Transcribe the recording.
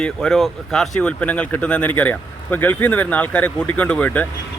ഓരോ കാർഷിക ഉൽപ്പന്നങ്ങൾ കിട്ടുന്നതെന്ന് എനിക്കറിയാം. ഇപ്പോൾ ഗൾഫിൽ നിന്ന് വരുന്ന ആൾക്കാരെ കൂട്ടിക്കൊണ്ട് പോയിട്ട്